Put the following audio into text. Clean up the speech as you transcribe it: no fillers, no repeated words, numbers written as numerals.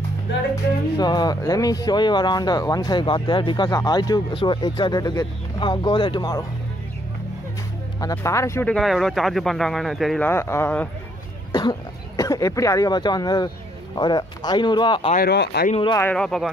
So let me show you around once I got there, because I too so excited to go there tomorrow. அந்த பேராஷூட்டுக்கெல்லாம் எவ்வளோ charge பண்ணுறாங்கன்னு தெரியல. எப்படி அதிகபட்சம் வந்து ஒரு 500 ரூவா, 1000 ரூவா, 500 ரூவா, 1000 ரூவா பக்கம்.